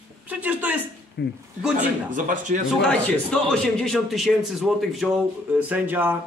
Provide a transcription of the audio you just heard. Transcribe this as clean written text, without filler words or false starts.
Przecież to jest godzina. Ale zobaczcie, słuchajcie, 180 tysięcy złotych wziął sędzia.